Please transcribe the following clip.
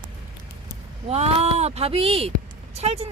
와, 밥이 찰진.